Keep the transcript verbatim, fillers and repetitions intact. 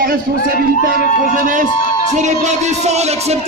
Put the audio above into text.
Responsabilité à notre jeunesse, ce n'est pas décent d'accepter.